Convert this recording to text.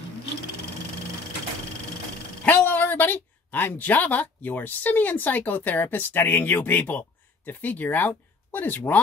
Hello, everybody. I'm Java, your simian psychotherapist, studying you people to figure out what is wrong.